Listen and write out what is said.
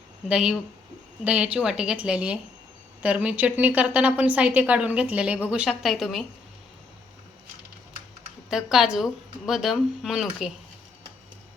दह्याची वाटी घेतलेली आहे. तर मी चटणी करताना पण साहित्य काढून घेतलेले आहे, बघू शकताय तुम्ही. तर काजू, बदाम, मनुके.